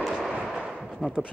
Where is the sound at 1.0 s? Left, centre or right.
Centre.